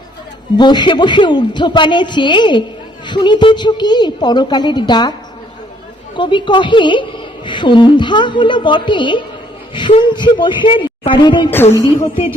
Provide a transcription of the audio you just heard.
বসে বসে ঊর্ধ্বপানে চেয়ে শুনিতেছ কি পরকালের ডাক? কবি কহে, সন্ধ্যা হলো বটে, শুনছি বসে পাড়ের ওই পল্লী হতে।